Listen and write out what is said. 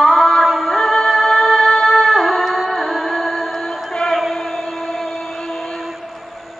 流星。